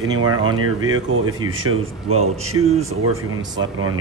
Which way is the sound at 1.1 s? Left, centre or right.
Right.